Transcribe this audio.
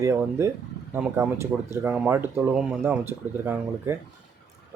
வந்து நமக்கு அமைச்சு கொடுத்துருக்காங்க. மாட்டுத் தொழுவம் வந்து அமைச்சு கொடுத்துருக்காங்க உங்களுக்கு.